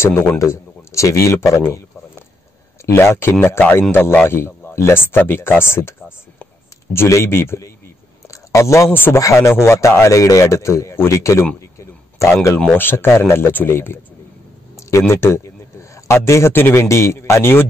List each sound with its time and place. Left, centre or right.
0.0 s a man's voice: left
2.9 s a man's voice: left
8.3 s a sound: left
8.9 s speech: left
9.2 s a man's voice: left
12.7 s a man's voice: left